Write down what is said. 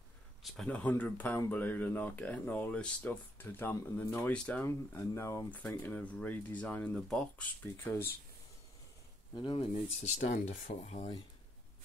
Spent £100, believe it or not, getting all this stuff to dampen the noise down, and now I'm thinking of redesigning the box because it only needs to stand a foot high.